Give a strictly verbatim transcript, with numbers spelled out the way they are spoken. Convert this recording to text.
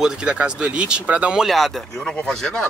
Aqui da casa do Elite pra dar uma olhada. Eu não vou fazer nada.